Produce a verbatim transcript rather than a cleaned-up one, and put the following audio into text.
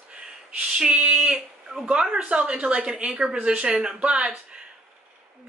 She got herself into like an anchor position, but